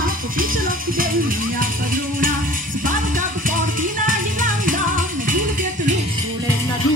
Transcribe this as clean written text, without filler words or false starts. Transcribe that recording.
Fice l'occhi bene mia padrona, su palo capo porti la ghirlanda, ma giù che lu sole e la luna.